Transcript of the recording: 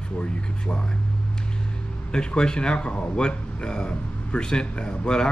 Before you could fly. Next question, alcohol. What percent blood